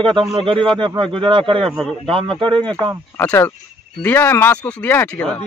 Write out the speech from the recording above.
तो हम लोग गरीब आदमी अपना गुजारा करेंगे, अपना गांव में करेंगे काम। अच्छा, दिया है मास्क उस्क दिया है ठेकेदार?